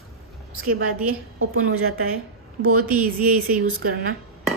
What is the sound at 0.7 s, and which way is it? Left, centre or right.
A woman's voice, right.